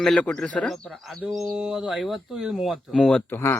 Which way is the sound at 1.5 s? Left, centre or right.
Centre.